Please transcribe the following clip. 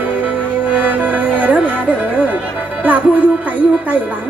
เด้อแม่เด้อ ลาผู้อยู่ไกลอยู่ใกล้หวัง